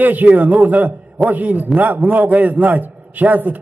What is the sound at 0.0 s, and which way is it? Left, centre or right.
A man's voice, right.